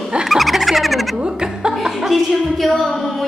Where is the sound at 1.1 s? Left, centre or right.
Centre.